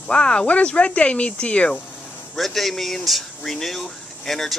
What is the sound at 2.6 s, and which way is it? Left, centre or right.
Speech, centre.